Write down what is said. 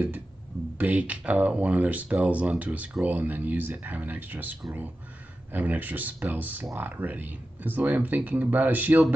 Bake one of their spells onto a scroll and then use it, have an extra scroll, have an extra spell slot ready. Is the way I'm thinking about it. Shield.